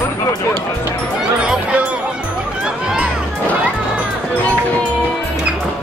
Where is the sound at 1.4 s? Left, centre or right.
Centre.